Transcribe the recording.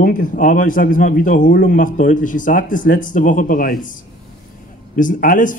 Aber ich sage es mal, Wiederholung macht deutlich. Ich sagte es letzte Woche bereits. Wir sind alles